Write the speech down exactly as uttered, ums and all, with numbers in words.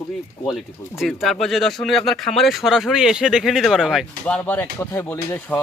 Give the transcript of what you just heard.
খুবই কোয়ালিটিফুল। জি, তারপর যে দর্শক আপনার খামারে সরাসরি এসে দেখে নিতে পারে ভাই। বারবার এক কথাই বলি যে।